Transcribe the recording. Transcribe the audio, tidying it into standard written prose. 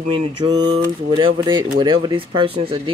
Many drugs, whatever this person's addiction.